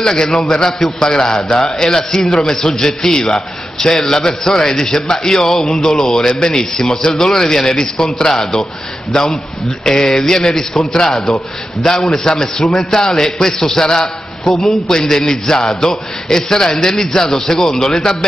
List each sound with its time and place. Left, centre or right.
0.0 s a man's voice: centre
3.3 s a man's voice: centre
4.9 s a man's voice: left